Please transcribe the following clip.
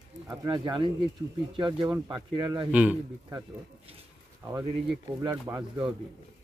আপনারা জানেন যে চুপিচর যেমন পাখিরালয় হিসেবে বিখ্যাত, আমাদের এই যে কোবলার বাঁশদহ বিল,